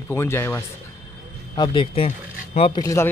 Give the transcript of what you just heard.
पहुंच जाए बस। अब देखते हैं वहाँ पिछले साल।